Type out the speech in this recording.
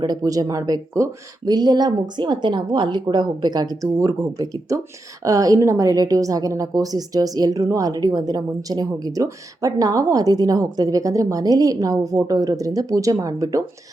ಪೂಜೆ ಮಾಡಬೇಕು. ಇಲ್ಲೆಲ್ಲ ಮುಗಿಸಿ ಮತ್ತು ನಾವು ಅಲ್ಲಿ ಕೂಡ ಹೋಗಬೇಕಾಗಿತ್ತು, ಊರಿಗೆ ಹೋಗಬೇಕಿತ್ತು. ಇನ್ನು ನಮ್ಮ ರಿಲೇಟಿವ್ಸ್ ಹಾಗೆ ನನ್ನ ಕೋ ಸಿಸ್ಟರ್ಸ್ ಎಲ್ಲರೂ ಆಲ್ರೆಡಿ ಒಂದಿನ ಮುಂಚೆನೇ ಹೋಗಿದ್ದರು. ಬಟ್ ನಾವು ಅದೇ ದಿನ ಹೋಗ್ತಾಯಿದ್ವಿ, ಯಾಕಂದರೆ ಮನೇಲಿ ನಾವು ಫೋಟೋ ಇರೋದ್ರಿಂದ ಪೂಜೆ ಮಾಡಿಬಿಟ್ಟು.